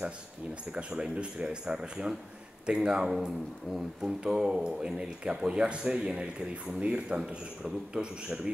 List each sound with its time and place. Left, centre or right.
0.7 s a man's voice: right